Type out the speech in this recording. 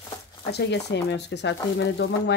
अच्छा ये सेम है उसके साथ, तो ये मैंने दो मंगवाए।